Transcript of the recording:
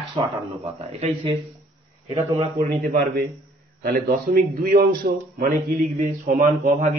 158 পাতা। এটাই শেষ, এটা তোমরা করে নিতে পারবে। তাহলে 0.2 অংশ মানে কি লিখবে? সমান ক ভাগে?